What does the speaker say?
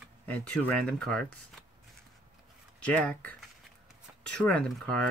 And two random cards. Jack, two random cards.